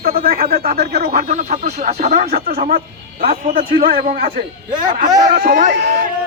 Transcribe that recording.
দেখা যায় তাদেরকে রোখার জন্য সাধারণ ছাত্র সমাজ রাজপথে ছিল এবং আছে। আর আপনারা সবাই।